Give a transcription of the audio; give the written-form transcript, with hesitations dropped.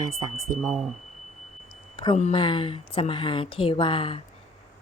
Nāsaṃsimo. Brahmā ca mahādevā.